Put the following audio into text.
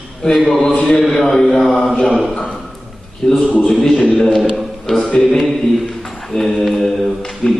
Prego, consigliere Primavera Gianluca. Chiedo scusa, invece i trasferimenti, quindi